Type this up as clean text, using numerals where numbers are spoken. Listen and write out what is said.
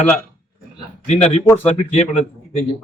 అలా నిన్న report submit చేయబడింది.